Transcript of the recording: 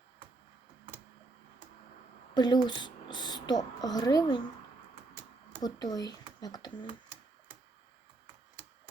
Плюс 100 гривень. По той, як там.